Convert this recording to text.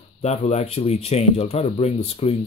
that will actually change. I'll try to bring the screen